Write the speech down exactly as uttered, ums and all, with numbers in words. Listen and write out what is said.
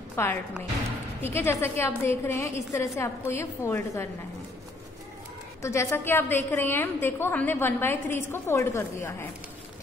Part में, ठीक है। जैसा कि आप देख रहे हैं इस तरह से आपको ये फोल्ड करना है। तो जैसा कि आप देख रहे हैं, देखो हमने one by three इसको फोल्ड कर लिया है।